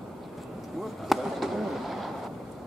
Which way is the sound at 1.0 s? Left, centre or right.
Centre.